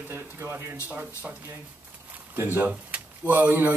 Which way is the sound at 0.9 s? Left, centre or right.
Centre.